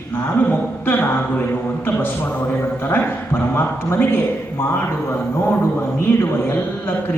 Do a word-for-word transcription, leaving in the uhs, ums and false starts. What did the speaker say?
ನಾನು ಮುಕ್ತನಾಗುವೆನು ಅಂತ ಬಸವಣ್ಣವರೇನಂತಾರೆ, ಪರಮಾತ್ಮನಿಗೆ ಮಾಡುವ, ನೋಡುವ, ನೀಡುವ ಎಲ್ಲ ಕ್ರಿಯೆ.